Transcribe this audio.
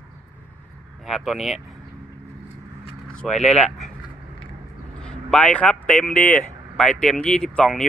นะฮะตัวนี้ สวยเลยแหละ ใบครับเต็มดี ใบเต็ม 22 นิ้ว